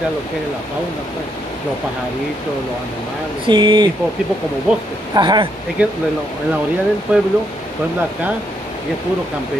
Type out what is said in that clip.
Lo que es la fauna, pues, los pajaritos, los animales. Sí. Tipo como bosque. Ajá. Es que en la orilla del pueblo, por ejemplo acá, y es puro campesino.